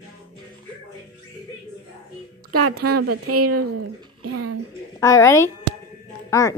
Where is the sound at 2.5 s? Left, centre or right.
Right.